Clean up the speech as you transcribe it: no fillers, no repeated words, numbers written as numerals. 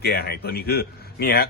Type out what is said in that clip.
แก้ให้ตัวนี้คือนี่ฮะ